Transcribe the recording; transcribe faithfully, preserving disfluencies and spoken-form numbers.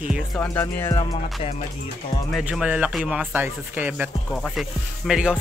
So, ang dami nilang mga tema dito. Medyo malalaki yung mga sizes kaya bet ko kasi mahilig ako.